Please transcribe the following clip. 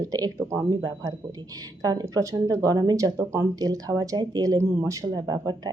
একটু কমই ব্যবহার করি, কারণ প্রচণ্ড গরমে যত কম তেল খাওয়া যায়, তেল এবং মশলার ব্যবহারটা।